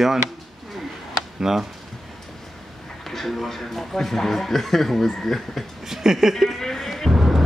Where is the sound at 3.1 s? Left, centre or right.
Centre.